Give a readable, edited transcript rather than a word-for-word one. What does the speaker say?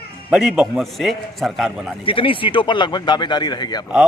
बड़ी बहुमत से सरकार बनाने। कितनी सीटों पर लगभग दावेदारी रहेगी आप?